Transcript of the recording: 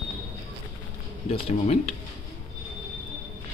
Just a moment.